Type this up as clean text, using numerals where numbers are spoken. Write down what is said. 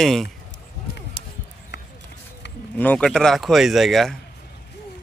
নৌকাটা রাখো এই জায়গা।